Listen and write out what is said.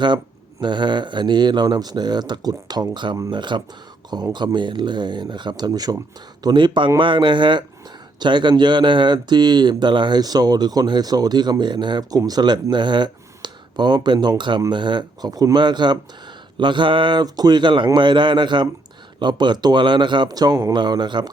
ครับนะฮะอันนี้เรานำเสนอตะกรุดทองคำนะครับของเขมรเลยนะครับท่านผู้ชม ตัวนี้ปังมากนะฮะ ใช้กันเยอะนะฮะที่ดาราไฮโซ หรือคนไฮโซที่เขมรนะครับกลุ่มเซเลบนะฮะ เพราะว่าเป็นทองคำนะฮะขอบคุณมากครับ ราคาคุยกันหลังไมค์ได้นะครับ เราเปิดตัวแล้วนะครับ ช่องของเรานะครับ